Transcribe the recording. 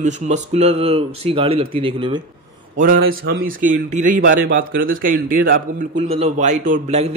Muscular सी गाड़ी लगती है देखने में। और अगर हम इसके इंटीरियर के बारे में बात करें तो इसका इंटीरियर आपको बिल्कुल मतलब वाइट और ब्लैक।